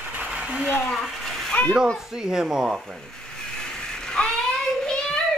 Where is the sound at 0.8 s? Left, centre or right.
Centre.